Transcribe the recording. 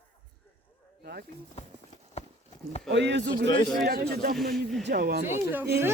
Tak? O Jezu, Grzesiu, jak cię dawno nie widziałam.